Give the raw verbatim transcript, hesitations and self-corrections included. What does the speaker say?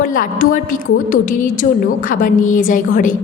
লাট্টু আর পিকু তটিনীর জন্য খাবার নিয়ে যায় ঘরে।